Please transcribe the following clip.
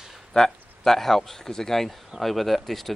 That helps, because again, over that distance.